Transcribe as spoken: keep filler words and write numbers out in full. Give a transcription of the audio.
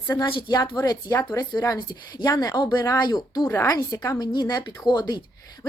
Це значить, я творець, я творець своєї реальності. Я не обираю ту реальність, яка мені не підходить. Ви